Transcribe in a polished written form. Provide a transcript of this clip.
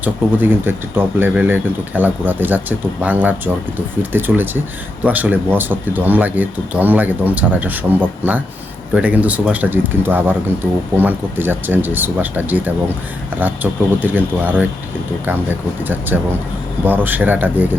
চক্রবর্তী কিন্তু একটি টপ লেভেলে কিন্তু খেলা ঘোরাতে যাচ্ছে। তো বাংলার জ্বর কিন্তু ফিরতে চলেছে। তো আসলে বস হতে দম লাগে, তো দম লাগে, দম ছাড়া এটা সম্ভব না। তো এটা কিন্তু সুপারস্টার জিৎ কিন্তু আবারও কিন্তু প্রমাণ করতে যাচ্ছেন যে সুপারস্টার জিৎ এবং রাজ চক্রবর্তীর কিন্তু আরও একটি কিন্তু কামব্যাক হতে যাচ্ছে এবং বড় সেরাটা দিয়ে।